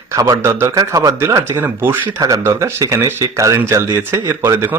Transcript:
খাবার দেওয়ার দরকার খাবার দিল, আর যেখানে বড়শি থাকার দরকার সেখানে সে কারেন্ট জাল দিয়েছে। এরপরে দেখুন।